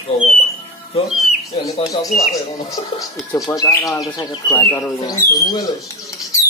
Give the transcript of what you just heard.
Gowo, Pak. Do, ya ini kancaku aku ya ngono. Coba tak 250 gacor wingi. Sing domu lho.